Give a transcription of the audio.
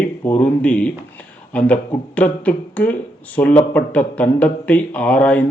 பொருந்தி அந்த குற்றத்துக்கு சொல்லப்பட்ட தண்டத்தை ஆராய்ந்து.